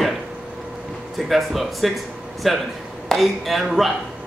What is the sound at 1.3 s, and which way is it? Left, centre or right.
Speech, centre.